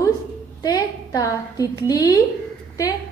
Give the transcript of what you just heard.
ते ता तितली, ते।